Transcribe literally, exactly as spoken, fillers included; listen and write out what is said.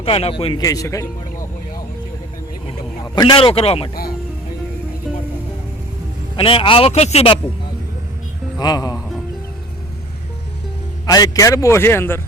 મકાન આખું એમ કહી શકાય, ભંડારો કરવા માટે. અને આ વખત છે બાપુ. હા હા હા આ એક કેરબો છે અંદર.